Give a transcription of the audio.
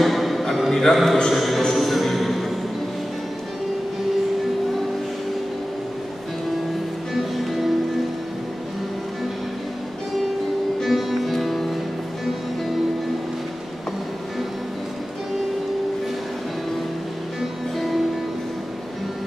Admirándose de lo sucedido.